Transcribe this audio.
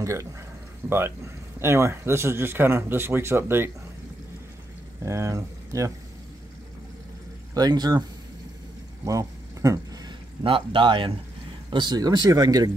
Good. But anyway, this is just kind of this week's update. And yeah, things are, well, not dying. Let's see. Let me see if I can get a